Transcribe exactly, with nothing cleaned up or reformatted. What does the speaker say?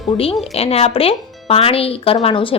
Pudding, એને આપણે પાણી કરવાનું છે.